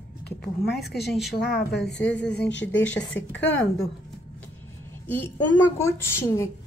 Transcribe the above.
Porque por mais que a gente lava, às vezes a gente deixa secando. E uma gotinha.